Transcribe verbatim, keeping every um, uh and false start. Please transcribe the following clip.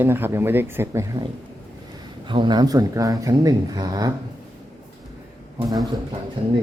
นะครับ ยังไม่ได้เซ็ตไว้ให้ ห้องน้ำส่วนกลางชั้นหนึ่งครับ ห้องน้ำส่วนกลางชั้นหนึ่ง